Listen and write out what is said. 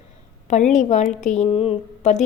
பள்ளி வாழ்க்கையின்